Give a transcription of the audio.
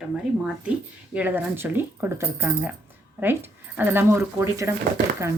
மாதிரி மாற்றி எழுதுறேன்னு சொல்லி கொடுத்துருக்காங்க. ரைட்? அது இல்லாமல் ஒரு கோடிட்டிடம் கொடுத்துருக்காங்க.